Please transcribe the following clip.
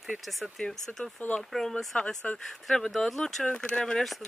Tiče sa tom full opremom, ali sad treba da odlučim, kad treba nešto.